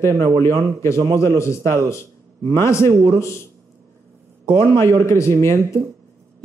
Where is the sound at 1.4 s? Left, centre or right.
Left.